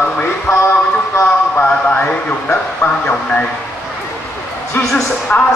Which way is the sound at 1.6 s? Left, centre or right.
Left.